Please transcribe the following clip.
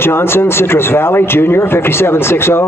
Johnson, Citrus Valley, Junior, 57.60.